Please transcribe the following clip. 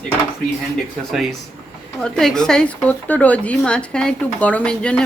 এগুলো free hand exercise. ও তো exercise করতো রোজই, মাঝখানে একটু গরমের জন্য।